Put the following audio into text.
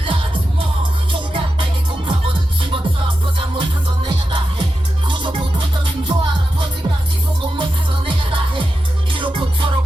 나같이 뭐 알겠고 과거는 집어쳐. 아빠가 못한 건 내가 다 해. 구석부터 증조 할아버지까지 성공 못한 건 내가 다 해. 이렇고 저렇고.